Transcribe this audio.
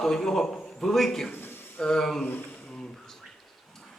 У нього великих.